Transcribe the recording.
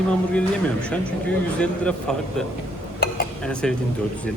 Hamburgeri yemiyorum şu an çünkü 150 lira farklı. En sevdiğim 450.